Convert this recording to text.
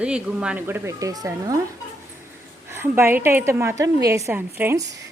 ఈ గుమ్మానికి కూడా పెట్టేశాను. బయట అయితే మాత్రం వేసాను ఫ్రెండ్స్.